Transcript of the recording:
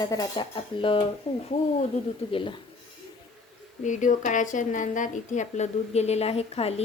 तर आता आपलं उहू दूध उतू गेलं. व्हिडिओ काढायच्या नादात इथे आपलं दूध गेलेलं आहे खाली.